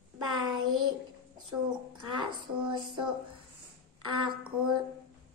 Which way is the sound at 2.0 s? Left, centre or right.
Centre.